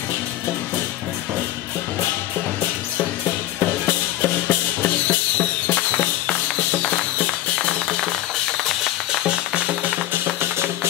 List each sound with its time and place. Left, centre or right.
3.5 s music: left
8.6 s music: centre
9.2 s music: centre
10.4 s music: right